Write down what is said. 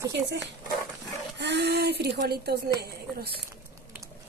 Fíjense. Ay, frijolitos negros.